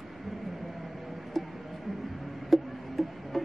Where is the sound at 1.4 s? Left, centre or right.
Centre.